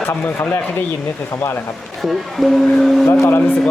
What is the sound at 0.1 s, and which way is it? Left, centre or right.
Speech, left.